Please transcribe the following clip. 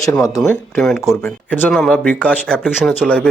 মাধ্যমে পেমেন্ট করবেন। এর জন্য আমরা বিকাশ অ্যাপ্লিকেশনে চলে আসবে।